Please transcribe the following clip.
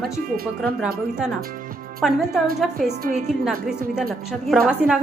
सामाजिक उपक्रम राबविताना पनवेल तळोजा फेज 2 येथील नागरी सुविधा लक्षात घेता प्रवासी.